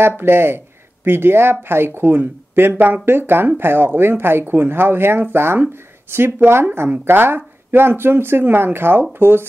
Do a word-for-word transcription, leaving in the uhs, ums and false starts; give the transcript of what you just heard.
แล พี ดี เอฟ ไผ่คุณเป็นปังตื้อกันไผ่ออกเว้งไผ่คุณเฮาแห้งสามสิบวันอ่ำกาย้อนจุ้มซึ่งมันเขาโท